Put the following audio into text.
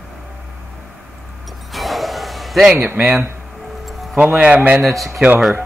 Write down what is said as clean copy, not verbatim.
Dang it, man. If only I managed to kill her.